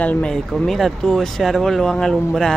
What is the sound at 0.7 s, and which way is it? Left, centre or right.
Speech, centre.